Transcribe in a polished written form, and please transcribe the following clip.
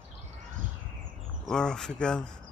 We're off again.